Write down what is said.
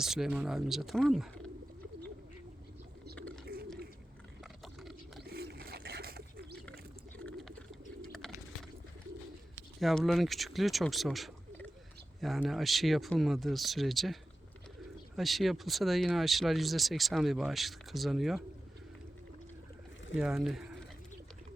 Süleyman abimize, tamam mı? Yavruların küçüklüğü çok zor. Yani aşı yapılmadığı sürece. Aşı yapılsa da yine aşılar %80 bir bağışıklık kazanıyor. Yani.